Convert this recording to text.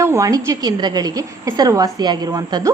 ವಾಣಿಜ್ಯ ಕೇಂದ್ರಗಳಿಗೆ ಹೆಸರುವಾಸಿಯಾಗಿರುವಂಥದ್ದು.